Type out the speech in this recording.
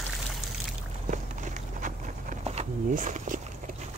Есть.